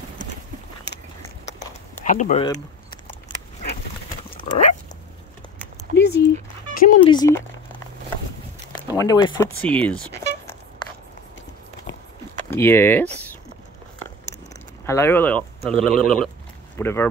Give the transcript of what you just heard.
Huggabirb. Lizzie. Come on, Lizzie. I wonder where Footsie is. Yes. Hello, hello. Whatever.